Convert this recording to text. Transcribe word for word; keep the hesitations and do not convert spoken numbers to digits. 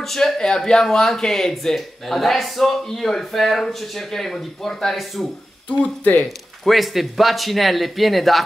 E abbiamo anche Eze. Bella. Adesso io e il Ferruccio cercheremo di portare su tutte queste bacinelle piene d'acqua.